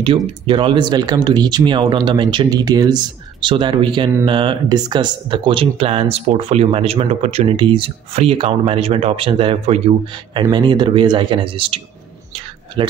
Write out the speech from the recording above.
You're always welcome to reach me out on the mentioned details so that we can discuss the coaching plans, portfolio management opportunities, free account management options that I have for you, and many other ways I can assist you. Let's